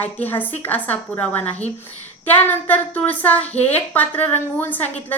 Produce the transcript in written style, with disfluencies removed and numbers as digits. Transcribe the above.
ऐतिहासिक असा पुरावा नाही. त्यानंतर तुळसा हे एक पात्र रंगवून सांगितलं.